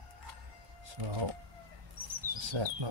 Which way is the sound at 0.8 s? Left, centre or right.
Right.